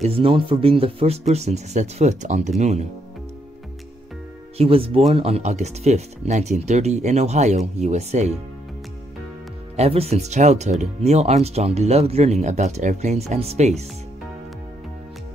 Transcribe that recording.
Is known for being the first person to set foot on the moon. He was born on August 5, 1930 in Ohio, USA. Ever since childhood, Neil Armstrong loved learning about airplanes and space.